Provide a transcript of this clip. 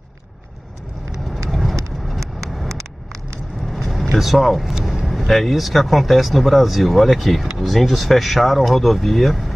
Pessoal, é isso que acontece no Brasil. Olha aqui, os índios fecharam a rodovia.